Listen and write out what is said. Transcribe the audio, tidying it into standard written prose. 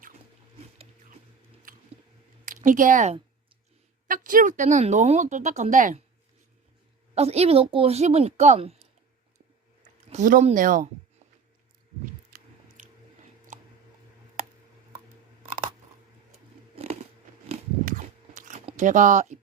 이게 딱 씹을 때는 너무 딱딱한데 딱 입에 넣고 씹으니까 부드럽네요. 제가.